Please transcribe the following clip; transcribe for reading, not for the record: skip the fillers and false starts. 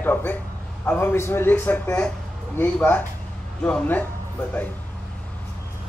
Topic. अब हम इसमें लिख सकते हैं यही बात जो हमने बताई।